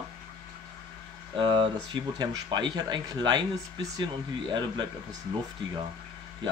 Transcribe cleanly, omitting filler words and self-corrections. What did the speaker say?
Das Fibotherm speichert ein kleines bisschen und die Erde bleibt etwas luftiger. Die